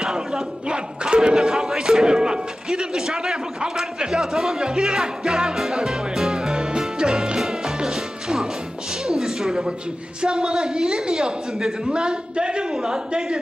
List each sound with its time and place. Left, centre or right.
0.0 s speech: centre
6.1 s music: centre
9.0 s a sound: centre
10.2 s speech: centre
11.9 s a man's voice: right